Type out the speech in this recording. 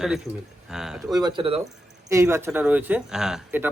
Female. হ্যাঁ। আচ্ছা, ওই বাচ্চাটা দাও। এই বাচ্চাটা রয়েছে। হ্যাঁ। এটা।